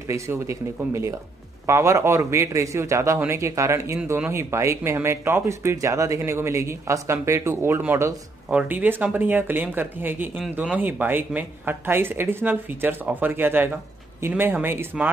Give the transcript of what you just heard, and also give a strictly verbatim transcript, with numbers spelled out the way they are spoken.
Ratio देखने को मिलेगा। पावर और वेट रेशियो ज़्यादा होने के कारण इन दोनों ही बाइक में हमें टॉप स्पीड ज़्यादा देखने को मिलेगी as compare to old models. और T V S company यह क्लेम करती है कि इन दोनों ही बाइक में अट्ठाईस additional features offer किया जाएगा। इनमें हमें स्मार्ट।